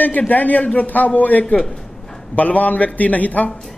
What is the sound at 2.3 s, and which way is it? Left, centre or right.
A man's voice, left.